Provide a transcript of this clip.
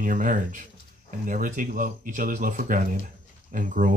In your marriage, and never take each other's love for granted, and grow.